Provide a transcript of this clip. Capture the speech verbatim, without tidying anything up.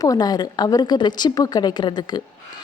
போனார் அவருக்கு ரட்சிப்பு கிடைக்கிறதுக்கு.